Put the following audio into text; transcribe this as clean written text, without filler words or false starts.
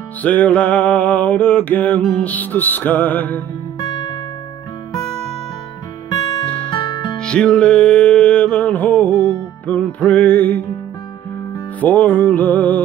Sailed out against the sky. She live and hope and pray for her love.